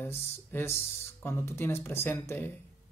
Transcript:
Es cuando tú tienes presente.